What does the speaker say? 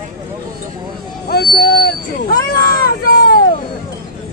Hai Sergio! Hai Lazo!